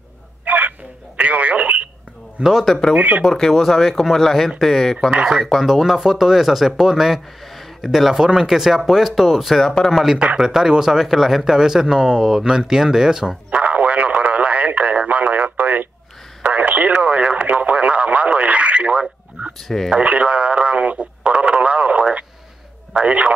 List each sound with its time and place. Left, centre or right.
0.5 s telephone: right
2.4 s speech: right
3.0 s speech: right
3.3 s speech: centre
5.1 s speech: right
5.4 s speech: centre
9.5 s speech: centre
10.4 s speech: centre
13.5 s radio: right
20.0 s speech: right